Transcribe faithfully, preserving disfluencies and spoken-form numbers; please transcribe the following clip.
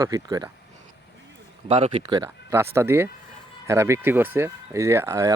Fit কইরা, বারো fit কইরা রাস্তা দিয়ে এরা বিক্রি করছে। এই যে।